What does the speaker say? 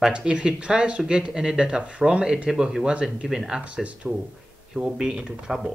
But if he tries to get any data from a table he wasn't given access to, he will be into trouble.